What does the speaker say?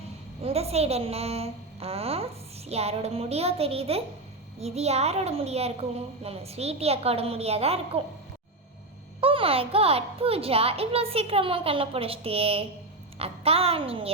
இந்த சைடு என்ன? யாரோட முடியோ தெரியுது. இது யாரோட முடியா இருக்கும்? நம்ம ஸ்வீட்டி அக்காவோட முடியாக தான் இருக்கும். ஓ my God Pooja, இவ்வளோ சீக்கிரமாக கண்ணை பிடிச்சிட்டியே. அக்கா, நீங்கள்.